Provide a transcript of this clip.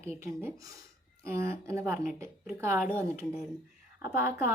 ആക്കിയിട്ടുണ്ട് എന്ന് പറഞ്ഞിട്ട് ഒരു കാർഡ് വന്നിട്ടുണ്ടായിരുന്നു. അപ്പോൾ ആ.